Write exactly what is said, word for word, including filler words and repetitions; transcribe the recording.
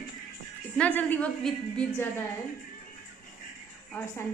इतना जल्दी वक्त बीत बीत जाता है। और।